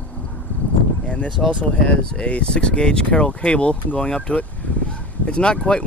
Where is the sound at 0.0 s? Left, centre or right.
Centre.